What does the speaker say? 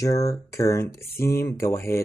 Current theme, go ahead.